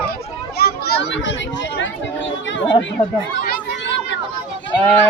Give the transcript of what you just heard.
Да.